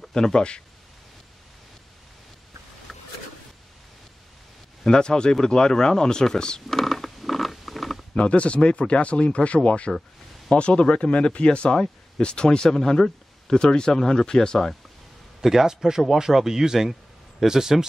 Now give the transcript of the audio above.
than a brush. And that's how it's able to glide around on the surface. Now this is made for gasoline pressure washer. Also, the recommended PSI is 2700 to 3700 PSI. The gas pressure washer I'll be using is a Simpson.